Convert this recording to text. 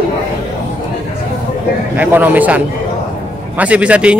Ekonomisan. Masih bisa di.